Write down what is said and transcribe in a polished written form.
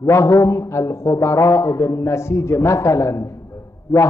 وهم الخبراء بالنسيج مثلا.